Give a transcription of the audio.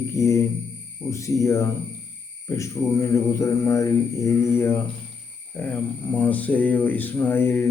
ഉസ്സിയാ. പെശ്ഹൂരിന്റെ പുത്രന്മാരിൽ ഏലീയാ, മാസേയാ. യിസ്രായേലിൽ.